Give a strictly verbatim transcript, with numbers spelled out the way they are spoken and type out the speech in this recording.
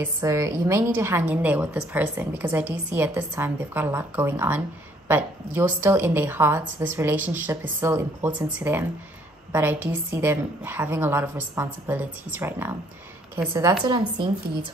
So you may need to hang in there with this person, because I do see at this time they've got a lot going on, but you're still in their hearts. This relationship is still important to them, but I do see them having a lot of responsibilities right now. Okay, so that's what I'm seeing for you.